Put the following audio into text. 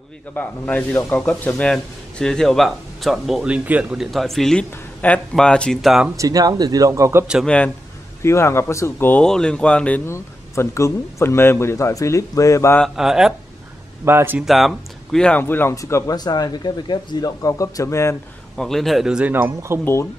Quý vị các bạn, hôm nay di động cao cấp.vn xin giới thiệu bạn chọn bộ linh kiện của điện thoại Philips S398 chính hãng từ di động cao cấp.vn. Khi khách hàng gặp các sự cố liên quan đến phần cứng, phần mềm của điện thoại Philips V3S 398, quý hàng vui lòng truy cập website www.didongcaocap.vn hoặc liên hệ đường dây nóng 04.